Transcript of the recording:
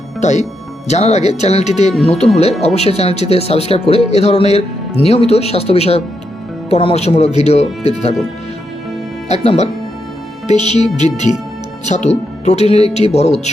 তাই জানার আগে চ্যানেলটিতে নতুন হলে অবশ্যই চ্যানেলটিতে সাবস্ক্রাইব করে এ ধরনের নিয়মিত স্বাস্থ্য বিষয়ক পরামর্শমূলক ভিডিও পেতে থাকুন। 1 নম্বর, পেশি বৃদ্ধি। ছাতু প্রোটিনের একটি বড় উৎস।